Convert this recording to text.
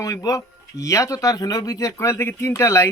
হইব, ইয়া তো তার ফ্যানের ভিতরে কয়েল থেকে তিনটা লাইন।